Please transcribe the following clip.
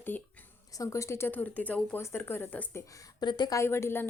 ती संकष्टी चतुर्थीचा उपवास तर करत असते. प्रत्येक आईवडिलांना.